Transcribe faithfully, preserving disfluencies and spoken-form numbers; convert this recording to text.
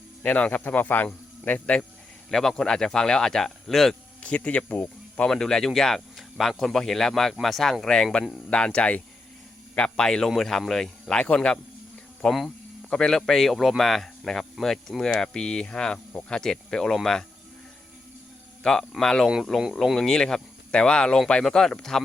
แน่นอนครับถ้ามาฟังได้ได้แล้วบางคนอาจจะฟังแล้วอาจจะเลิกคิดที่จะปลูก เพราะมันดูแลยุ่งยาก บางคนพอเห็นแล้วมามาสร้างแรงบันดาลใจ กลับไปลงมือทำเลย หลายคนครับ ผมก็ไปเลิกไปอบรมมานะครับ เมื่อเมื่อปี ห้าหก ห้าเจ็ด ไปอบรมมา ก็มาลงลงลงอย่างนี้เลยครับ แต่ว่าลงไปมันก็ทำ